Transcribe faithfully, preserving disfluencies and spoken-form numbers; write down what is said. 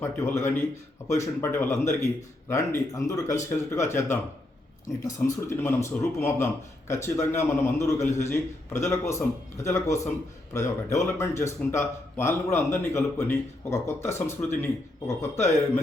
Party వాళ్ళు కానీ, opposition party వాళ్ళందరికీ రండి, అందరూ కలిసికలిసిగా చేద్దాం. ఇట్లా సంస్కృతిని మనం రూపుమాపుదాం. ఖచ్చితంగా మనం అందరూ కలిసేసి ప్రజల కోసం ప్రజల కోసం ప్రజ ఒక డెవలప్మెంట్ చేసుకుంటా, వాళ్ళని కూడా అందరినీ కలుపుకొని ఒక కొత్త సంస్కృతిని, ఒక కొత్త.